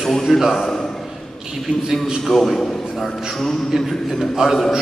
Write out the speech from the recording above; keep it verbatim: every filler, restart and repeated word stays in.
Soldiered on, keeping things going, and are true and are the